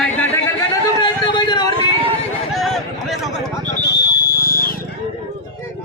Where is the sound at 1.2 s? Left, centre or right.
Centre.